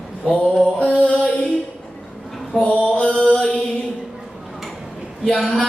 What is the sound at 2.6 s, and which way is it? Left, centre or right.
Mantra, left.